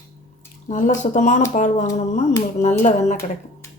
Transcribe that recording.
நல்லா சுத்தமான பால் வாங்கினோம்னா நம்மளுக்கு நல்ல வெண்ணெய் கிடைக்கும்.